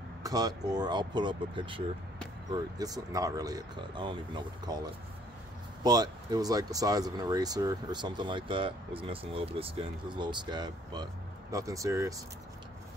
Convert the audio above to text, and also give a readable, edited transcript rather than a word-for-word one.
Cut, or I'll put up a picture, or it's not really a cut. I don't even know what to call it. But it was like the size of an eraser or something like that. It was missing a little bit of skin. There's a little scab, but nothing serious.